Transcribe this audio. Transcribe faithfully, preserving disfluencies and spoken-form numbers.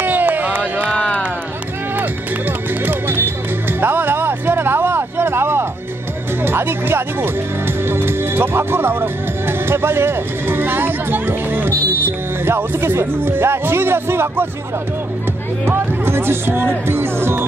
아, 좋아. 나와, 나와. 시연아, 나와. 시연아, 나와. 아니, 그게 아니고. 저 밖으로 나오라고. 해, 빨리 해. 야, 어떻게 수위. 야, 지훈이랑 수위 바꿔, 지훈이랑.